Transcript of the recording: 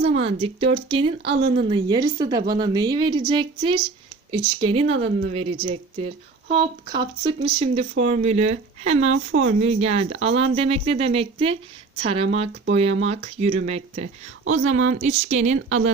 Zaman dikdörtgenin alanının yarısı da bana neyi verecektir? Üçgenin alanını verecektir. Hop, kaptık mı şimdi formülü? Hemen formül geldi. Alan demek ne demekti? Taramak, boyamak, yürümekti. O zaman üçgenin alanı.